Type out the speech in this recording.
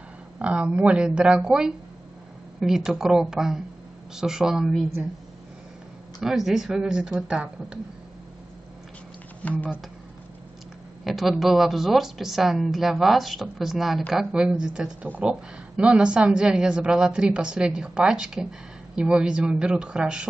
Более дорогой вид укропа в сушеном виде. Но здесь выглядит вот так вот. Вот. Это вот был обзор специально для вас, чтобы вы знали, как выглядит этот укроп. Но на самом деле я забрала 3 последних пачки. Его, видимо, берут хорошо.